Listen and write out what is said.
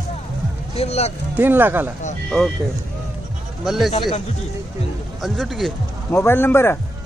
3 lakh. 3 लाखाला. Okay. Malleshi Anjutgi. Mobile number?